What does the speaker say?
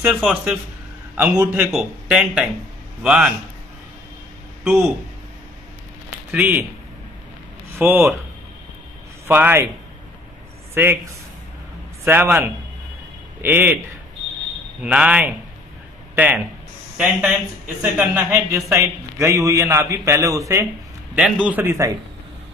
सिर्फ और सिर्फ अंगूठे को 10 time. 1 2 3 4 5 6 7 8 9 10। 10 times इसे करना है, जिस साइड गई हुई है नाभि पहले उसे, then दूसरी साइड।